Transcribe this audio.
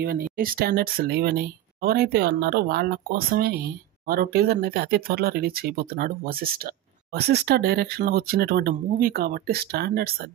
లేవని, స్టాండర్డ్స్ లేవని ఎవరైతే అన్నారో వాళ్ళ కోసమే మరో టీజర్ని అయితే అతి త్వరలో రిలీజ్ చేయబోతున్నాడు వశిష్ఠ. వశిష్ఠ డైరెక్షన్లో వచ్చినటువంటి మూవీ కాబట్టి స్టాండర్డ్స్.